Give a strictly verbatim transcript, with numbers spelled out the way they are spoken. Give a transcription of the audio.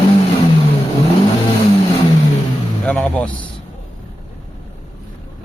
Yan mga boss.